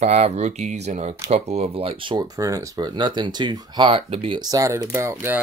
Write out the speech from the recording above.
5 rookies and a couple of like short prints, but nothing too hot to be excited about, guys.